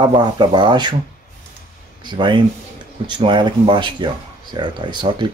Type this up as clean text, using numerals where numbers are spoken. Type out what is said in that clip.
A barra para baixo, você vai continuar ela aqui embaixo aqui, ó, certo? Aí só clicar.